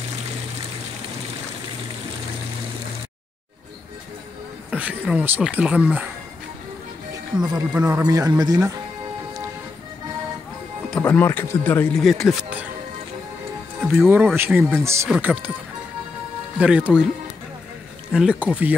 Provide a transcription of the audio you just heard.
أخيرا وصلت الغمة. النظر البانورامية عن المدينة. طبعا ما ركبت الدري، لقيت لفت بيورو 20 بنس وركبته. طبعا دري طويل يعني لك كوفية.